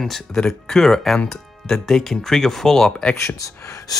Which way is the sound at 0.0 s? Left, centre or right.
Centre.